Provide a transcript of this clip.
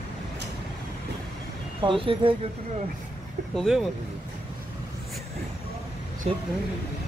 Karşıyaka'ya götürüyorum. Doluyor mu? Çekme.